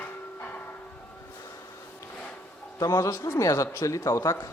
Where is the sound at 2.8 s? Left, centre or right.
Left.